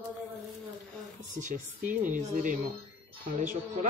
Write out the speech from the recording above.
Questi cestini li useremo con le cioccolate.